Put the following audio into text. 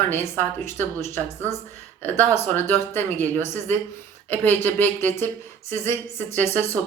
Örneğin saat 3'te buluşacaksınız. Daha sonra 4'te mi geliyor? Sizi epeyce bekletip sizi strese sokuyor.